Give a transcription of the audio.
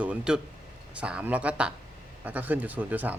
0.3 แล้วก็ตัด แล้วก็ขึ้นจุด0.3